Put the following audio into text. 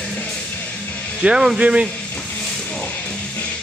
Jam 'em, Jimmy.